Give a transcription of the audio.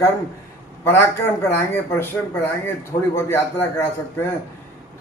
कर्म पराक्रम कराएंगे, परिश्रम कराएंगे, थोड़ी बहुत यात्रा करा सकते हैं।